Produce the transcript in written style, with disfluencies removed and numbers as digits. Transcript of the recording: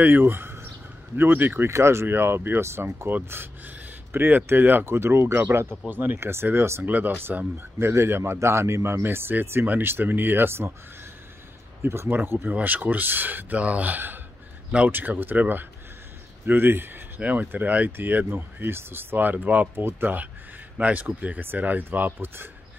Ljudi koji kažu: ja bio sam kod prijatelja, kod druga, brata, poznanika, sedeo sam, gledao sam nedeljama, danima, mesecima, ništa mi nije jasno. Ipak moram kupim vaš kurs da naučim kako treba. Ljudi, nemojte raditi jednu istu stvar dva puta, najskuplje je kad se radi dva puta.